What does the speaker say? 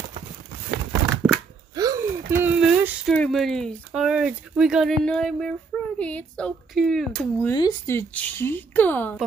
Mystery minis. Alright, we got a Nightmare Freddy. It's so cute. Twisted Chica.